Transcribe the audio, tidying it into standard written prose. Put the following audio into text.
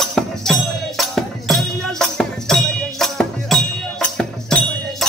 செவியால் உன் திருச்சபையை நாடி.